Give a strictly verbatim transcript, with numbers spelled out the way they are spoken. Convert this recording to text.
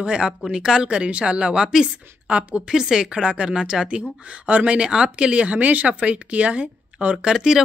है आपको निकाल कर इंशाअल्लाह वापस आपको फिर से खड़ा करना चाहती हूँ। और मैंने आपके लिए हमेशा फ़ाइट किया है और करती रहूँ।